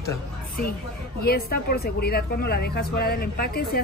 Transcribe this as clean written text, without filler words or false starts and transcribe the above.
Sí, y esta por seguridad cuando la dejas fuera del empaque se